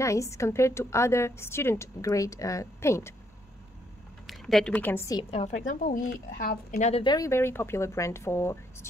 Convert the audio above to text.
Nice compared to other student grade paint that we can see. For example, we have another very, very popular brand for